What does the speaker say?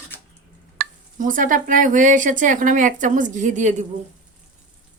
মোচাটা প্রায় হয়ে এসেছে, এখন আমি 1 চামচ ঘি দিয়ে দিব।